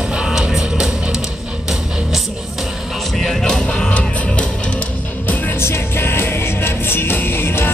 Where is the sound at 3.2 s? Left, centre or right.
Centre.